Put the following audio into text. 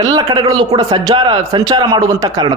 ಎಲ್ಲ ಕಡೆಗಳಲ್ಲೂ ಕೂಡ ಸಂಚಾರ ಮಾಡುವಂತ ಕಾರಣ.